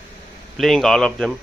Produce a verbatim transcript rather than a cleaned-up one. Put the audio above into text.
Playing all of them.